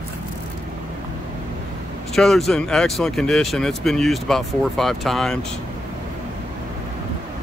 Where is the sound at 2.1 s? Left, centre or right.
Centre.